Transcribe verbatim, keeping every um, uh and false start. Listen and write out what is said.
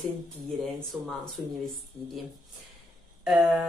Sentire, insomma, sui miei vestiti. Eh,